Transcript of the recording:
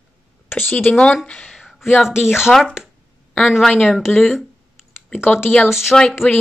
Proceeding on, we have the Harpe and Rhino in blue. We got the yellow stripe, really